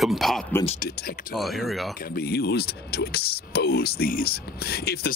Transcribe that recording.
Compartment detector. Oh, here we go. Can be used to expose these. If the